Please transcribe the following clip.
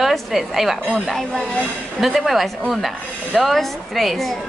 Dos, tres. Ahí va. Una. Ahí va. No te muevas. Una, dos, tres.